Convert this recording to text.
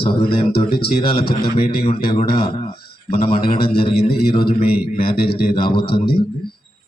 సహృదయంతో చీరాల పెద్ద మీటింగ్ ఉంటే కూడా మనం అడగడం జరిగింది. ఈరోజు మీ మ్యారేజ్ డే రాబోతుంది.